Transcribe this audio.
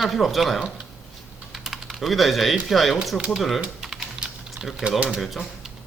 할 필요 없잖아요. 여기다 이제 API 호출 코드를 이렇게 넣으면 되겠죠?